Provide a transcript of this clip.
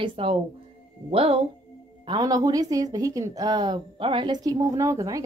So, whoa, I don't know who this is, but he can, all right, let's keep moving on because I ain't